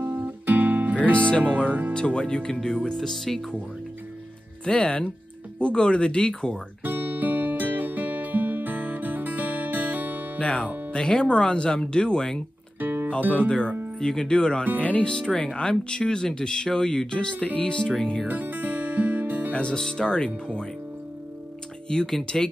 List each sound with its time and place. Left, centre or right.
0.0 s guitar: right
1.7 s speech: right
2.0 s speech: centre
4.6 s speech: centre
6.8 s music: right
10.4 s speech: left
12.8 s music: right
13.2 s speech: right
13.9 s speech: centre
14.8 s speech: left
15.0 s speech: centre
18.2 s music: right
19.5 s speech: centre
21.8 s speech: centre